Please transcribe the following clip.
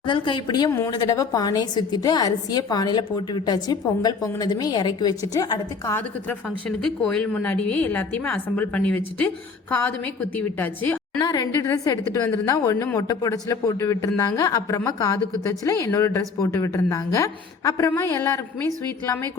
முதல் கைப்பிடியை 3 தடவை பானையை சுற்றிட்டு அரிசியை பானையில் போட்டு விட்டாச்சு. பொங்கல் பொங்குனதுமே இறக்கி வச்சுட்டு அடுத்து காது குத்துற ஃபங்க்ஷனுக்கு கோயில் முன்னாடியே எல்லாத்தையுமே அசம்பிள் பண்ணி வச்சுட்டு காதுமே குத்தி விட்டாச்சு. ஆனால் 2 ட்ரெஸ் எடுத்துகிட்டு வந்திருந்தா, ஒன்று மொட்டை புடச்சில் போட்டு விட்டுருந்தாங்க. அப்புறமா காது குத்தச்சில் என்னோட ட்ரெஸ் போட்டு விட்டுருந்தாங்க. அப்புறமா எல்லாருக்குமே ஸ்வீட் எல்லாமே.